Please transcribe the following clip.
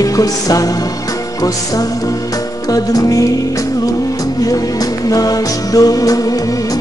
Ko san, kad miluje naš dom.